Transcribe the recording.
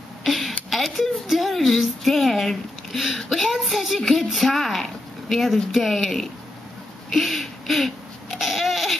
I just don't understand. We had such a good time the other day.